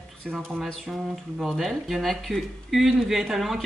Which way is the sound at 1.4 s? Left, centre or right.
Centre.